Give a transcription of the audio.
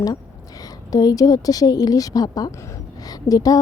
না। তো এই যে হচ্ছে সেই ইলিশ ভাপা, যেটা।